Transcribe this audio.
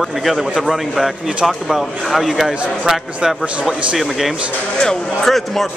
Working together with the running back. Can you talk about how you guys practice that versus what you see in the games? Yeah, well, credit to Mark.